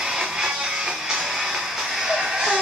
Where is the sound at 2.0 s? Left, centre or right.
Centre.